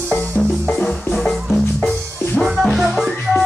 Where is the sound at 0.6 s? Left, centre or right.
Centre.